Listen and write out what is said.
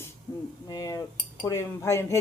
করে।